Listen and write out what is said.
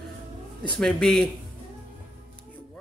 This may be.